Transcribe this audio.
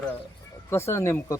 कसं नेमकं?